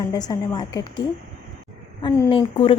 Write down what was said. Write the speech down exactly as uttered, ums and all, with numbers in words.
Sunday Sunday మార్కెట్కి. And నేను కూరగాయలు.